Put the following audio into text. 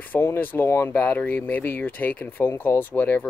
Phone is low on battery, maybe you're taking phone calls, whatever.